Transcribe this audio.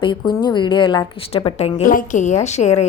അപ്പോൾ ഈ കുഞ്ഞു വീഡിയോ എല്ലാവർക്കും ഇഷ്ടപ്പെട്ടെങ്കിൽ ലൈക്ക് ചെയ്യുക, ഷെയർ ചെയ്യുക.